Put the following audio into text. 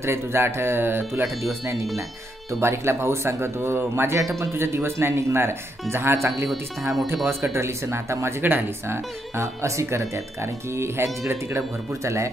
रे तुझा आठ तुला आठ दिवस नाही निघणार. तो बारीकला भाऊ सांगतो, माझी आठ पण तुझा दिवस नाही निघणार, जहा चांगली होतीस तहा मोठे भावासकडे राहिलीस ना, आता माझ्याकडे आलीस, अशी करत आहेत. कारण की ह्या जिकडं तिकडं भरपूर चाललं आहे.